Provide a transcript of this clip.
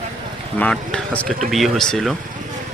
মাঠ। আজকে একটা বিয়ে হয়েছিল।